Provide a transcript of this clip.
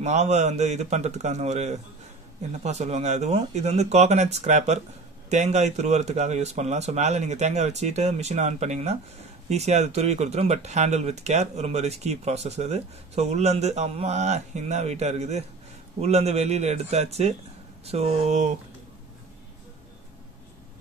மாவை வந்து இது பண்ணுறதுக்கான ஒரு என்னப்பா சொல்லுவாங்க அதுவும். இது வந்து கோகனட் ஸ்கிராப்பர், தேங்காய் துருவுறதுக்காக யூஸ் பண்ணலாம். ஸோ மேலே நீங்கள் தேங்காய் வச்சுட்டு மிஷின் ஆன் பண்ணிங்கன்னா ஈஸியாக அது துருவி கொடுத்துரும். But handle with care, ரொம்ப ரிஸ்கி ப்ராசஸ் அது. ஸோ உள்ளேருந்து அம்மா என்ன வெயிட்டாக இருக்குது, உள்ளேருந்து வெளியில் எடுத்தாச்சு. ஸோ.